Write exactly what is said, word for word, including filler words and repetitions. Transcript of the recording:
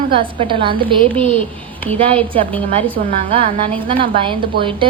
ஹாஸ்பிட்டலில் வந்து பேபி இதாயிடுச்சு அப்படிங்கிற மாதிரி சொன்னாங்க. அந்த அன்றைக்கி தான் நான் பயந்து போயிட்டு.